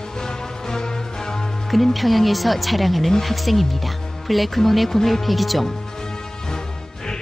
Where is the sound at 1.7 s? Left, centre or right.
Centre.